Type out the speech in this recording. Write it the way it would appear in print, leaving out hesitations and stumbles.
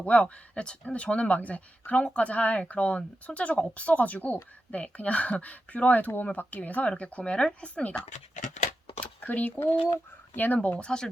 근데 저는 막 이제 그런 것까지 할 그런 손재주가 없어가지고 네, 그냥 뷰러의 도움을 받기 위해서 이렇게 구매를 했습니다. 그리고 얘는 뭐 사실.